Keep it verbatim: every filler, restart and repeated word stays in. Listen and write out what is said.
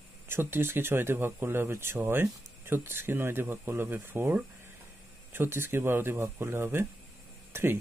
ছত্রিশকে ছয়তে ভাগ করলে হবে ছয়, ছত্রিশকে নয়তে ভাগ করলে হবে ফোর, ছত্রিশকে বারোতে ভাগ করলে হবে থ্রি।